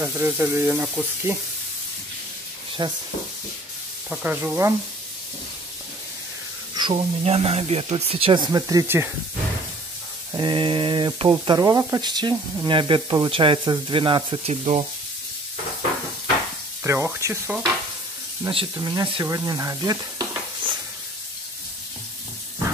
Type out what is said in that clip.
Разрезали ее на куски. Сейчас покажу вам, что у меня на обед. Вот сейчас, смотрите, 1:30 почти. У меня обед получается с 12 до 3 часов. Значит, у меня сегодня на обед.